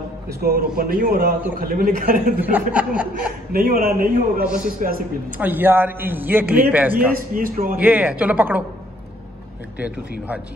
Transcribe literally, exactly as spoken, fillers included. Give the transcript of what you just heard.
इसको अगर ओपन नहीं हो रहा तो खले में लिखा रहे, नहीं हो रहा, नहीं होगा, बस इसको ऐसे पी लीजिए। और यार, ये क्लिप है इसका। ये ये स्ट्रॉ। ये है, चलो पकड़ो। तुसी हाजी।